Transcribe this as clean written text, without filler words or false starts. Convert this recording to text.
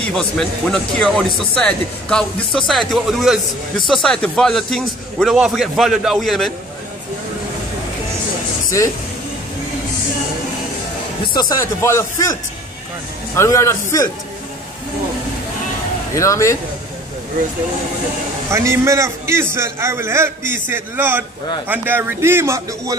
Leave us, man. We don't care how the society, because the society, what we do is, the society value things, we don't want to get valued that way, man. See? The society value filth. And we are not filth. You know what I mean? And ye men of Israel, I will help thee, saith the Lord, right, and thy Redeemer, the Holy.